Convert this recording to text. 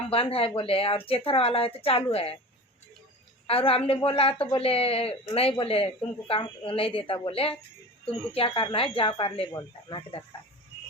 बंद है बोले और चेथर वाला है तो चालू है। और हमने बोला तो बोले नहीं, बोले तुमको काम नहीं देता, बोले तुमको क्या करना है जाओ कर ले बोलता नाकेदार साहब।